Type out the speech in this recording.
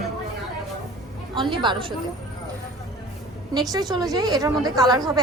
Only 1200-তে। নেক্সটে চলে যাই, এটার মধ্যে কালার হবে।